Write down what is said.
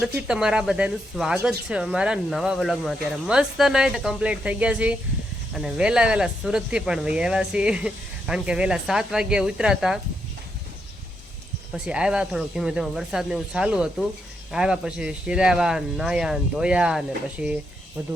ફરીથી તમારા બધાનું સ્વાગત છે અમારા નવા વ્લોગમાં. અત્યારે મસ્ત નાઇટ કમ્પ્લીટ થઈ ગયા છે અને વહેલા વહેલા સુરતથી પણ વહી આવ્યા છીએ, કારણ કે વહેલા 7 વાગ્યે ઉતર્યા હતા. પછી આવ્યા, થોડોક ધીમે ધીમે વરસાદને એવું ચાલુ હતું. આવ્યા પછી શિરાવ્યા, નાયા, ધોયા અને પછી બધું.